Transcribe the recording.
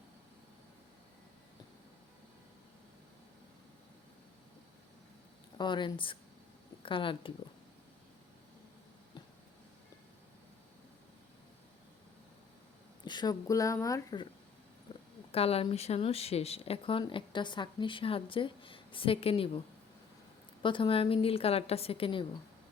Orange colour দিব। সবগুলো আমার কালার মিশানো শেষ। এখন একটা ছাঁকনির সাহায্যে সেকে নিব। প্রথমে আমি নীল কালারটা সেকে নেব।